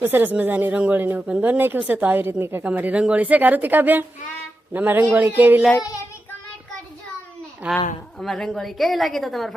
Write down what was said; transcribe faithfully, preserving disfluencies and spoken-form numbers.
તો સરસ મજાની રંગોળીને એવું પણ દોર નાખ્યું છે. તો આવી રીતની કંઈક અમારી રંગોળી છે કારુતિકા બેન? ને અમારી રંગોળી કેવી લાગી? હા, અમારી રંગોળી કેવી લાગી તો તમારે.